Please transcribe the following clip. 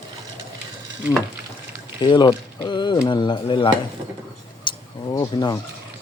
เทโลด เออ นั่นละ หลายๆ โอ้ พี่น้อง